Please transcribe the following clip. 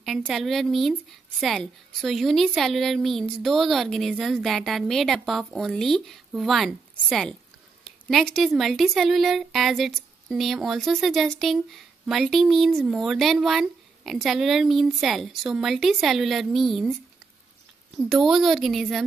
and cellular means cell. So unicellular means those organisms that are made up of only one cell. Next is multicellular, as its name also suggesting, multi means more than one and cellular means cell. So multicellular means those organisms